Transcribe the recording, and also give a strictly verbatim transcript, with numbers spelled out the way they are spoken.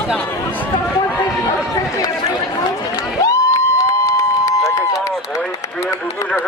Second call, boys, three hundred meter.